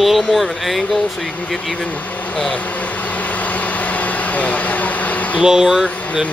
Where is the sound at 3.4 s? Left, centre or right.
Left.